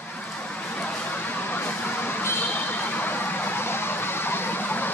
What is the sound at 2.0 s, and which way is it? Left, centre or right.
Vehicle, left.